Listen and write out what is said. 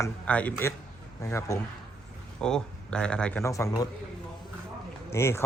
RMS นะครับผม โอ้ ได้อะไรกันนอกฝั่งนู้น นี่เขา